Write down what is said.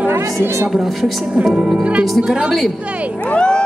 Всех собравшихся, которые любят песню «Корабли».